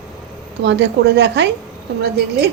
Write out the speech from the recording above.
তোমাদের করে দেখাই, তোমরা দেখলেই।